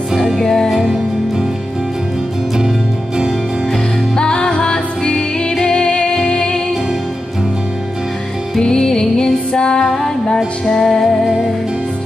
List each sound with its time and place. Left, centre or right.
0.1 s music: centre
0.4 s music: left
4.2 s music: left
5.1 s music: centre
8.5 s music: left
9.5 s music: left
9.8 s music: centre